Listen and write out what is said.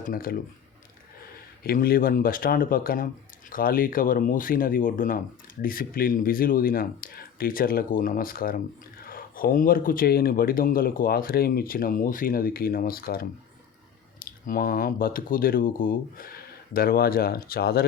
కృతజ్ఞతలు. ఇమ్లీబన్ బస్టాండ్ పక్కన, ఖాళీ కబర్ మూసీ నది ఒడ్డున డిసిప్లిన్ విజిల్ ఊదిన టీచర్లకు నమస్కారం. హోంవర్క్ చేయని బడి దొంగలకు ఆశ్రయం ఇచ్చిన మూసీ నదికి నమస్కారం. మా బతుకుదెరువుకు దర్వాజా చాదర్.